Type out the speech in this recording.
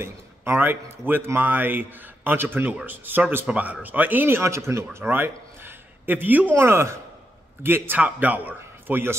All right, with my entrepreneurs, service providers, or any entrepreneurs, all right? If you want to get top dollar for your